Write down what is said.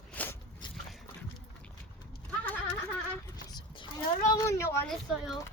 여러분 욕 안 했어요.